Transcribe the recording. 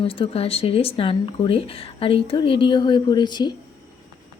সমস্ত কাজ সেরে স্নান করে আর এই তো রেডিও হয়ে পড়েছি।